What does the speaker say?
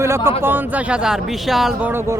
2,50,000, বিশাল বড় গরু।